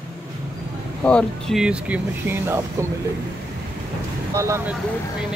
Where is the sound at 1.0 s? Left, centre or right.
Centre.